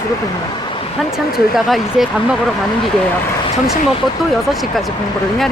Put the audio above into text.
한참 졸다가 이제 밥 먹으러 가는 길이에요. 점심 먹고 또 6시까지 공부를 해야.